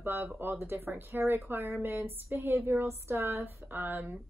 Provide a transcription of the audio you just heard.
Above all the different care requirements, behavioral stuff,